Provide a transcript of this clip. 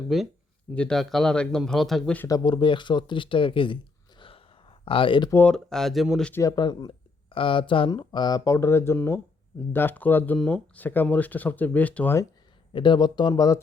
থাকবে, যেটা কালার একদম ভালো থাকবে, সেটা পড়বে 130 টাকা কেজি। আর এরপর যে মরিচটি আপনার চান পাউডারের জন্য, ডাস্ট করার জন্য, সেকা মরিচটা সবচেয়ে বেস্ট হয়। এটা বর্তমান বাজার।